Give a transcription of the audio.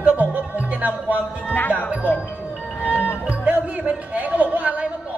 ก็บอกว่าผมจะนำความจริงทุกอย่างไปบอกพี่ แล้วพี่เป็นแขก็บอกว่าอะไรมาก่อน